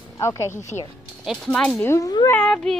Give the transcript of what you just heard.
Okay, he's here. It's my new rabbit.